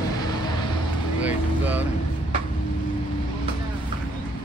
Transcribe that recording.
Gerai segar ni.